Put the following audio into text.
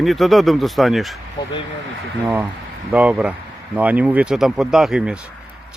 Nie, to do domu dostaniesz. Podejmiemy się. No, dobra. No a nie mówię, co tam pod dachem jest.